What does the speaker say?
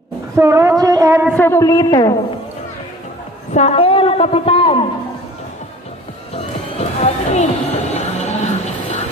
Soroche and Suplito. Sa El Capitan.